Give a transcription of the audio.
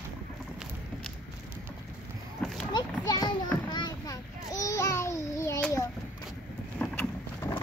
McDonald E-I-E-I-O.